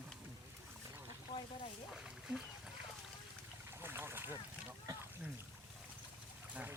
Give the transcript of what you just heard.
ปล่อยบ่ได้เด้ นมเขากระเทือนเนาะ